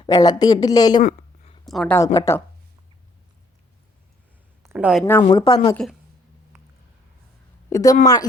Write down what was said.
വെള്ളത്തിൽ ഇട്ടില്ലേലും ഉണ്ടാകും കേട്ടോ. കണ്ടോ എന്നാ മുഴുപ്പാന്ന് നോക്കി. ഇത്.